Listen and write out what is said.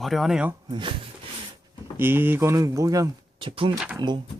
화려하네요. 이거는 뭐 그냥 제품 뭐.